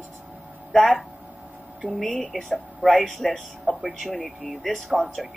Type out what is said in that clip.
That, to me, is a priceless opportunity, this concert.